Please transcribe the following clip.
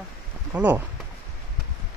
Kalo.